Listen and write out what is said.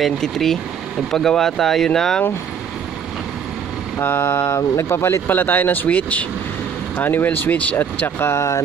23. Nagpagawa tayo ng nagpapalit pala tayo ng switch, Honeywell switch at saka